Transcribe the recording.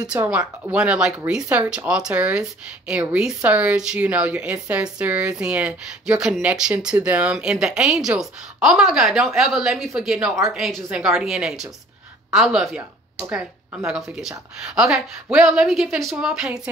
To want to like research altars and research, you know, your ancestors and your connection to them and the angels. Oh my God, don't ever let me forget no archangels and guardian angels. I love y'all. Okay, I'm not gonna forget y'all. Okay, well, let me get finished with my painting.